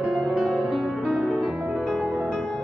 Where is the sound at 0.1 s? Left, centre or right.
Centre.